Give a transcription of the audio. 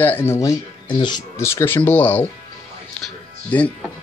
That in the link in the description below. Then